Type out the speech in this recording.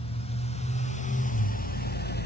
(no speech)